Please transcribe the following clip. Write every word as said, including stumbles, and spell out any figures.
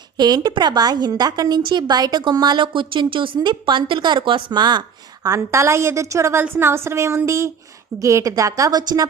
ఏంటి ప్రభ, ఇందాక నుంచి బయట గుమ్మాలో కూర్చుని చూసింది పంతులు గారి కోసమా? అంతలా ఎదురు చూడవలసిన అవసరం ఏముంది? గేటు దాకా వచ్చిన.